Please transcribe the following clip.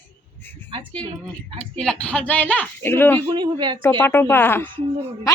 আজকে এগুলো খাল যায় না। এগুলো বেগুনি হবে আজকে। টোপা টোপা। খুব সুন্দর হবে।